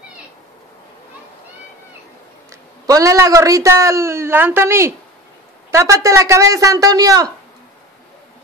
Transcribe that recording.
Ponle la gorrita al Anthony. Tápate la cabeza, Antonio.